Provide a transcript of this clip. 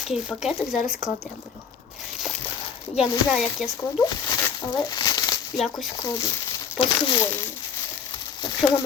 Такий пакетик, зараз складемо його. Так. Я не знаю, як я складу, але якось складу. По-своєму. Якщо вам